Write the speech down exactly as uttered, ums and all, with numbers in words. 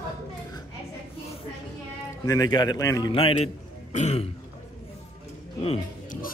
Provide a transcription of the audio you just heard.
And then they got Atlanta United. Hmm.